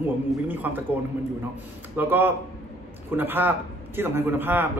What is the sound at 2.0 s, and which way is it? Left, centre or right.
A man's voice, centre.